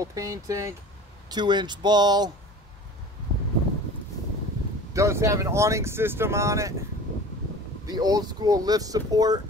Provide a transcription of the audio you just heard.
Propane tank, 2-inch ball. Does have an awning system on it. The old school lift support.